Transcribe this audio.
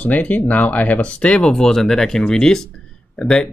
Now I have a stable version that I can release. That